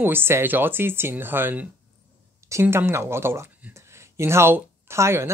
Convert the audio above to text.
會射咗支箭向天金牛嗰度啦。然後太陽咧。